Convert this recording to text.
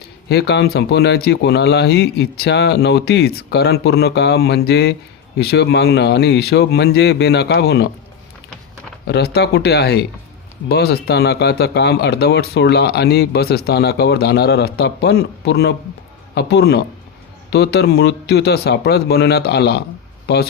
हे काम संपवण्याची कोणालाही इच्छा नव्हतीच, कारण पूर्ण काम म्हणजे हिशोब मागणं आणि हिशोब म्हणजे बेनकाब होणं. रस्ता कुठे आहे? बस स्थानकाचं काम अर्धवट सोडला आणि बस स्थानकावर जाणारा रस्ता पण पूर्ण अपूर्ण. तो तर मृत्यूचा सापळाच बनवण्यात आला.